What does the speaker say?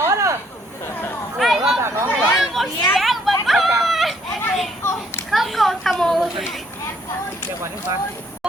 เขาโกทโม เดี๋ยวก่อนนี่ฟ้า